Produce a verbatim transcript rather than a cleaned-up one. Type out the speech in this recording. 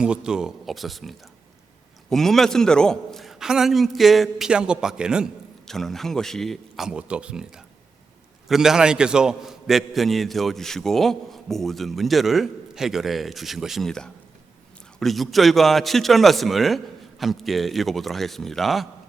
아무것도 없었습니다. 본문 말씀대로 하나님께 피한 것밖에는 저는 한 것이 아무것도 없습니다. 그런데 하나님께서 내 편이 되어 주시고 모든 문제를 해결해 주신 것입니다. 우리 육 절과 칠 절 말씀을 함께 읽어보도록 하겠습니다.